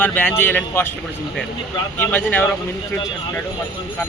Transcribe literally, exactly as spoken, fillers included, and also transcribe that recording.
Ban చేయాలని పోస్టర్లు కూడా చింపారు. ఈ మధ్యన ఎవరో ఒక మినిస్టర్ వచ్చి అంటున్నాడు, మొత్తం.